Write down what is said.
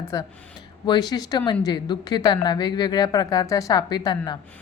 वैशिष्ट्य म्हणजे दुःखितांना, वेगवेगळ्या प्रकारच्या शापितांना.